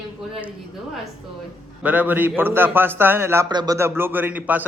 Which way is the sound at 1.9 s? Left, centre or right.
Centre.